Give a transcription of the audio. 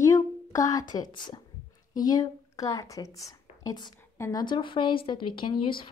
You got it. You got it. It's another phrase that we can use.